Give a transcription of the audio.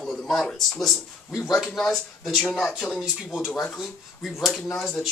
Or the moderates. Listen, we recognize that you're not killing these people directly. We recognize that